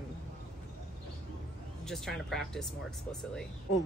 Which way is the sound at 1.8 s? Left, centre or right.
Centre.